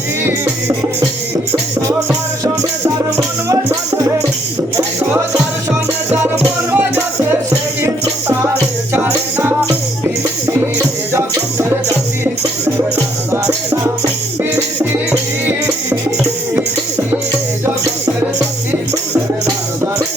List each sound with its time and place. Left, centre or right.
6.1 s music: right
8.9 s music: right
15.4 s music: right